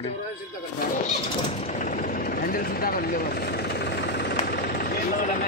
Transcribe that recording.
Handle सीधा कर ले बस।